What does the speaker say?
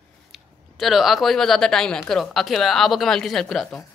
चलो आपको इस बार ज़्यादा टाइम है, करो आखिर आपको मैं हल्की से हेल्प कराता हूँ।